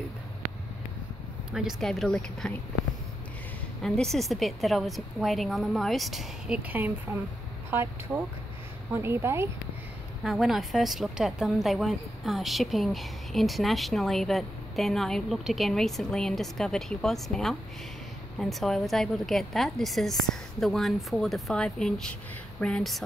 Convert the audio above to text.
I just gave it a lick of paint. And this is the bit that I was waiting on the most. It came from Pipetalk on eBay. When I first looked at them, they weren't shipping internationally, but then I looked again recently and discovered he was now. And so I was able to get that. This is the one for the 5-inch round.